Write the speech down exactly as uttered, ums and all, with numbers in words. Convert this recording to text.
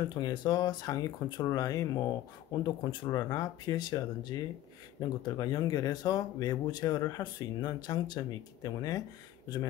통해서 상위 컨트롤러인 뭐 온도 컨트롤러나 피엘씨라든지 이런 것들과 연결해서 외부 제어를 할 수 있는 장점이 있기 때문에 요즘에.